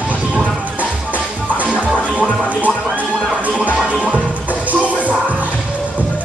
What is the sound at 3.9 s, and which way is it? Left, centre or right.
Music, right.